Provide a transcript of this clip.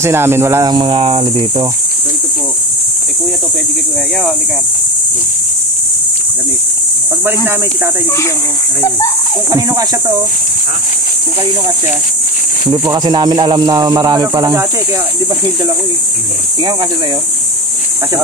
Kasi namin wala nang mga ano dito. So ito po. Kay kuya to, pwede kay kuya. Yo, halika. Damit. Pagbalik namin, si tatay, bibigyan ko. Kung kanino kasya to, oh. Ha? Kung kanino kasya. Hindi po kasi namin alam na marami pa lang. Dati, kaya di ba yung dala ko eh. Tingnan ko kasya sa'yo. Kasya.